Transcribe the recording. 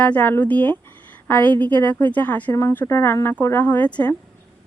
আলু দিয়ে। আর এইদিকে দেখো এই যে হাঁসের মাংসটা রান্না করা হয়েছে।